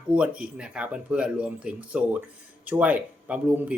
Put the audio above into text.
อ้วนอีกนะครับเพื่อนๆรวมถึงสูตรช่วยบำรุงผิว